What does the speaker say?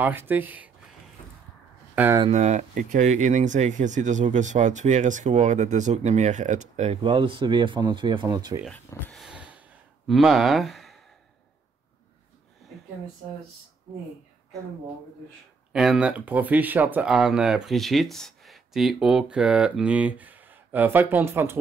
En ik ga je één ding zeggen, je ziet dus ook eens wat het weer is geworden. Het is ook niet meer het geweldigste weer van het weer van het weer. Maar... Ik heb zelfs... Nee, ik heb hem morgen dus. En proficiat aan Brigitte, die ook nu vakbond van